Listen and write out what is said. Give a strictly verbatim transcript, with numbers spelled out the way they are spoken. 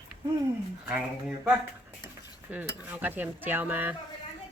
ขังอยู่ปะ อืมเอากระเทียมเจียวมา